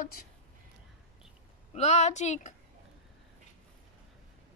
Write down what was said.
Vláčik.